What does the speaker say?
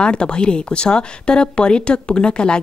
त भइरहेको छ, तर पर्यटक पुग्नका लागि।